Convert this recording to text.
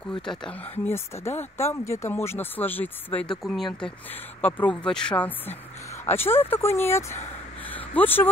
Какое-то там место, да, там где-то можно сложить свои документы, попробовать шансы. А человек такой: нет, лучше.